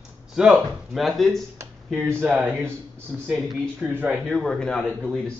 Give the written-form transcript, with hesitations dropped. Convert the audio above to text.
So, methods. Here's some Sandy Beach crews right here working out at Goleta.